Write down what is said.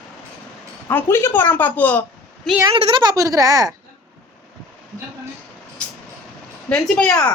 அவன் குளிக்க போறான் பாப்பு. நீ என்கிட்ட தானே பாப்பு இருக்கிற? டென்சி பையா.